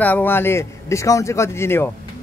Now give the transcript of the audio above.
अब उहाँले डिस्काउन्ट चाहिँ कति दिने हो?